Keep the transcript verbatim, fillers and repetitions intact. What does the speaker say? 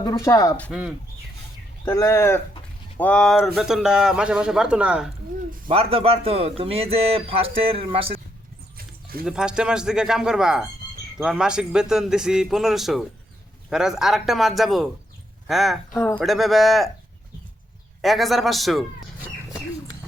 দুরু সাহেব, হুম। তাহলে ওর বেতনটা মাসে মাসে বাড়তো না? বাড়তো বাড়তো। তুমি এই যে ফার্স্টের মাসে, তুমি যে ফার্স্টের মাস থেকে কাম করবা, তোমার মাসিক বেতন দিছি পনেরোশো। ফের আর একটা মাস যাবো, হ্যাঁ, ওটা পাবে এক হাজার পাঁচশো।